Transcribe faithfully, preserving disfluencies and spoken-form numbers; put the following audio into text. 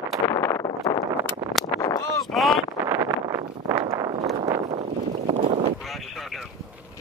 Smoke! Roger, Sergeant.